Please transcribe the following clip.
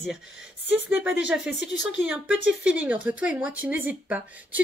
Si ce n'est pas déjà fait, si tu sens qu'il y a un petit feeling entre toi et moi, tu n'hésites pas. Tu